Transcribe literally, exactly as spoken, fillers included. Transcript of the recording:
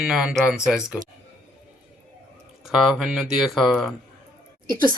Run size গো। খাওয়া ফেন্য দিয়ে খাওয়া। একটু।